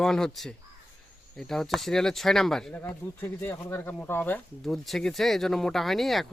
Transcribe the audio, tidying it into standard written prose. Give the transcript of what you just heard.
জোয়ান হচ্ছে। এটা হচ্ছে সিরিয়ালের 6 নাম্বার। এলাকার দুধ ছেঁকেছে, এখনকার মোটা হবে। দুধ ছেঁকেছে, এই জন্য মোটা হয়নি। এখন।